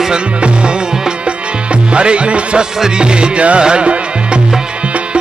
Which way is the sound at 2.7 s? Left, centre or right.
Centre.